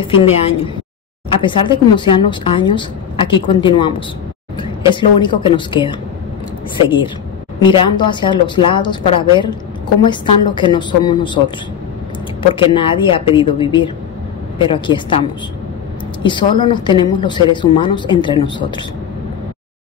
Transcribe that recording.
Fin de año. A pesar de cómo sean los años, aquí continuamos. Es lo único que nos queda. Seguir, mirando hacia los lados para ver cómo están los que no somos nosotros. Porque nadie ha pedido vivir, pero aquí estamos. Y solo nos tenemos los seres humanos entre nosotros.